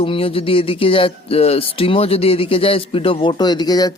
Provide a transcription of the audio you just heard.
তুমিও যদি এদিকে যায়, স্ট্রিমও যদি এদিকে যায়, স্পিড অফ বোটও এদিকে যাচ্ছে।